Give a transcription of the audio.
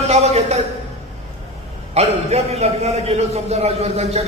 नावं घेतायत. आणि उद्या मी लग्नाला गेलो समजा राजवर्धनच्या.